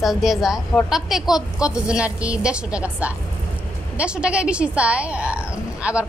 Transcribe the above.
দিয়ে যায়। হঠাৎ কতজন আর কি 150 টাকা চায়, 150 টাকায় বেশি চায় আবার।